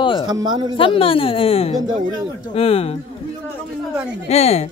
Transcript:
3만 원. 3만 원, 예. 근데 우리 응. 예.